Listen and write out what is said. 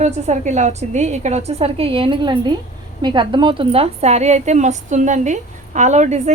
వచ్చేసరికి ఇలా వచ్చింది. ఇక్కడ వచ్చేసరికి ఏనుగులండి. మీకు అర్థమవుతుందా? శారీ అయితే మస్తుందండి. All over design.